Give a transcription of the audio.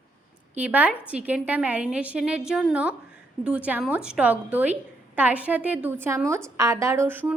এবার চিকেনটা ম্যারিনেশনের জন্য 2 চামচ টক দই, তার সাথে 2 চামচ আদা রসুন।